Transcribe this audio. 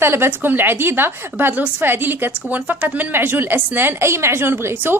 طلباتكم العديدة بهذه الوصفة هذه اللي كتكون فقط من معجون الأسنان، اي معجون بغيتو.